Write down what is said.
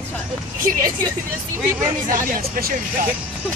Wait, when is that? Special.